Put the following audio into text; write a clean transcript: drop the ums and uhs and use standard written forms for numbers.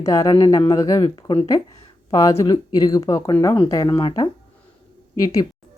దారాన్ని నెమ్మదిగా విప్పుకుంటే పాదులు ఇరిగిపోకుండా ఉంటాయన్నమాట. ఈ టిప్.